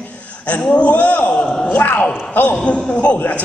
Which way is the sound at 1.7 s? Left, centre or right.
Left.